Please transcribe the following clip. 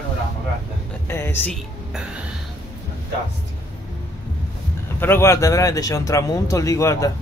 Panorama, guarda. Sì. Fantastico. Però guarda, veramente c'è un tramonto lì, guarda.